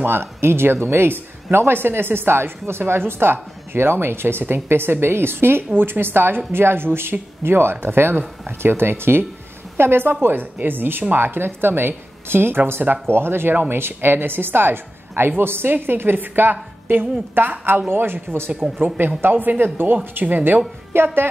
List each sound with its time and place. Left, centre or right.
0.0 s speech: right
20.9 s speech: right